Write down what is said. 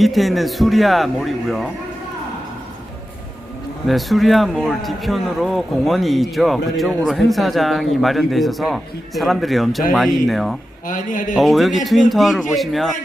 밑에 있는 수리아 몰이고요. 네, 수리아 몰 뒤편으로 공원이 있죠. 그쪽으로 행사장이 마련돼 있어서 사람들이 엄청 많이 있네요. 여기 트윈타워를 보시면.